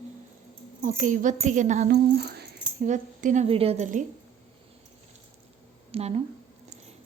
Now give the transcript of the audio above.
Okay, ಇವತ್ತಿಗೆ ನಾನು ಇವತ್ತಿನ ವಿಡಿಯೋದಲ್ಲಿ ನಾನು.